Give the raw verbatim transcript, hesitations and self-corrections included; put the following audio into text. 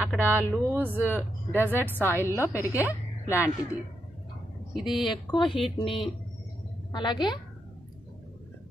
అక్కడ loose dessert సాయిల్లో పెరిగే plant ఇది. ఇది ఎక్కువ హీట్ని అలాగే.